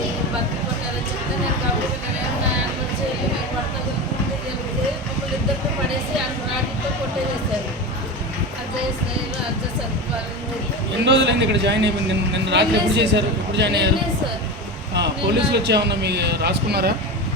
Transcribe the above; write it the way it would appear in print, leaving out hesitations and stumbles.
భర్త కొట్టారని చెప్తే నేను గబగబా నా వెనక వెళ్ళి మేము కొడతా ముందు వెళ్తే మమ్మల్ని ఇద్దరిని పడేసి ఆయన రాడ్లతో కొట్టేసేసారు. అజ్జ ఇస్రాయేల్, అజ్జ సత్తుపాలెం. ఎన్ని రోజులైంది ఇక్కడ జాయిన్ అయిపోయింది? నిన్న రాత్రి ఎప్పుడు చేశారు? ఎప్పుడు జాయిన్ అయ్యారు? నిన్నే సార్. పోలీసులు వచ్చేమన్నా మీ రాసుకున్నారా?